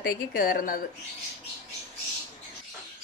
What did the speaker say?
കയറുന്നത്.